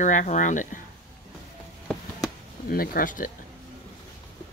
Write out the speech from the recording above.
Wrap around it. And they crushed it.